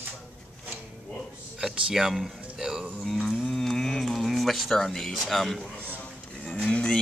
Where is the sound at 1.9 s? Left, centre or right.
Centre.